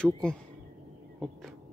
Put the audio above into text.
Щуку. Оп.